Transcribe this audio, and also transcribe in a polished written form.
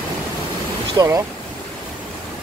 Estourou.